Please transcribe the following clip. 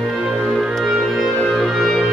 (no speech)